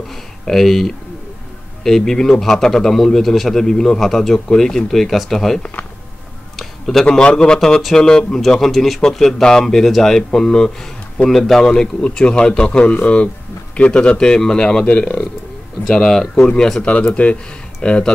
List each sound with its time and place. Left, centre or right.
0.5 s a man's voice: centre
6.5 s a sound: centre
7.1 s a man's voice: left; by 9.0 s centre
9.4 s a man's voice: centre
13.9 s speech: left
15.9 s a man's voice: centre
17.2 s speech: left
17.8 s speech: left